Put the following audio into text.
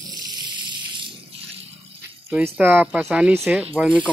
तो इस तरह आप आसानी से वर्मी।